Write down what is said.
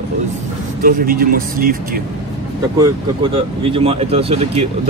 Тоже, видимо, сливки. Такой какой-то, видимо, это все-таки.